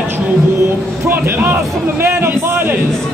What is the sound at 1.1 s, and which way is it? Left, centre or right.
Speech, right.